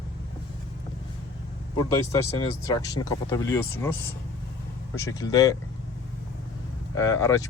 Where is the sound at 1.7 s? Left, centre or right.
Centre.